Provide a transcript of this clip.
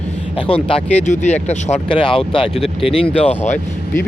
এখন তাকে যদি একটা সরকারের আওতায় যদি ট্রেনিং দেওয়া হয়, বিভিন্ন।